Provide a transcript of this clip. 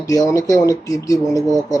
অনেকে অনেক টিপ দিব, অনেক বাবা।